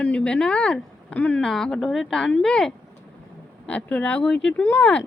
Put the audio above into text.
নিবে না আর? আমার নাক ধরে টানবে? এত রাগ হয়েছে তোমার?